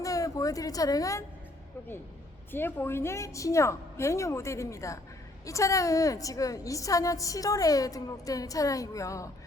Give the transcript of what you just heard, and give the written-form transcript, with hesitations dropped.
오늘 보여드릴 차량은 여기 뒤에 보이는 신형 베뉴 모델입니다. 이 차량은 지금 24년 7월에 등록된 차량이고요.